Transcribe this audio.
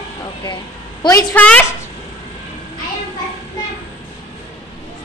Okay. Who is first? I am first, ma'am.